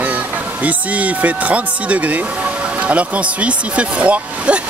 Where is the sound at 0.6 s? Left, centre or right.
Right.